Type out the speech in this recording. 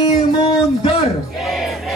Mundur.